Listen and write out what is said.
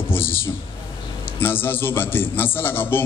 Opposition. Naza zoba te, nasalaka bongo.